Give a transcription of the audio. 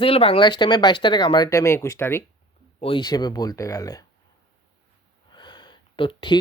বাংলাদেশ টাইমে 22 তারিখ, আমাদের টাইমে 21 তারিখ, ওই হিসেবে বলতে গেলে। তো ঠিক।